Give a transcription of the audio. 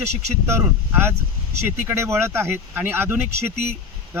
शिक्षित तरुण आज शेतीकडे वळत आहेत आणि आधुनिक शेती.